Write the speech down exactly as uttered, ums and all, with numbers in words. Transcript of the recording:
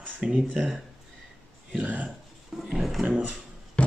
Finita y la, y le ponemos.